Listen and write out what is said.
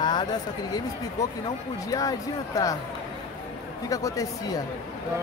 Só que ninguém me explicou que não podia adiantar. O que que acontecia?